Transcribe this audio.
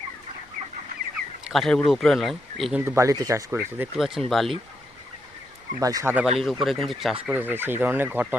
কাঠের গুঁড়ো উপরে নয়, এ কিন্তু বালিতে চাষ করেছে। দেখতে পাচ্ছেন বালি, সাদা বালির উপরে কিন্তু চাষ করেছে, সেই কারণে ঘরটা।